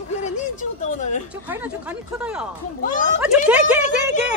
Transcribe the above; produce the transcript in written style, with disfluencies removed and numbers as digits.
그래, 니 죽었다 오늘. 저 가인아, 저 간이 크다야. 저 뭐야? 아, 저 개, 개, 개, 개.